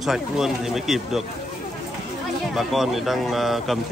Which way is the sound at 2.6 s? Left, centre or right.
Centre.